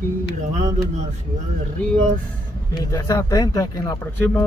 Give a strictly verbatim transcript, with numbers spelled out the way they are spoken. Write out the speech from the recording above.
Aquí grabando en la ciudad de Rivas. Y estés atento que en los próximos